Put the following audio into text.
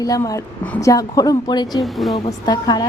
আর যা গরম পড়েছে পুরো অবস্থা খারাপ।